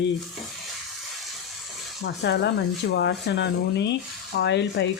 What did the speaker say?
మసాలా మంచి వాసన, నూనె ఆయిల్ పైకి.